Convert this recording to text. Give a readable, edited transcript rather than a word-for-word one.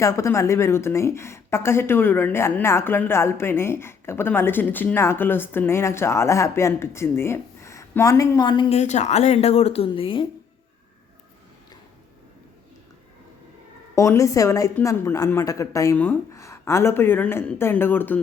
కాకపోతే మళ్ళీ పెరుగుతున్నాయి. పక్క చెట్టు కూడా చూడండి, అన్ని ఆకులన్నీ రాలిపోయినాయి. కాకపోతే మళ్ళీ చిన్న చిన్న ఆకులు వస్తున్నాయి. నాకు చాలా హ్యాపీ అనిపించింది. మార్నింగ్ మార్నింగే చాలా ఎండ కొడుతుంది. ఓన్లీ 7 అవుతుంది అనుకుంటా అనమాట అక్కడ టైము. ఆ లోపల చూడండి ఎంత ఎండ కొడుతుంది.